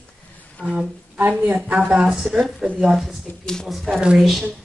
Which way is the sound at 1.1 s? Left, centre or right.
Right.